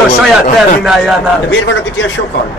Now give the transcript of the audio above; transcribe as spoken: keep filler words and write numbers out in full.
A saját termináljánál. De miért vannak itt ilyen sokan?